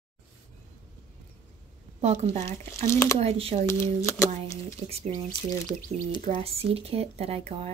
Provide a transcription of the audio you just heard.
Welcome back. I'm going to go ahead and show you my experience here with the grass seed kit that I got.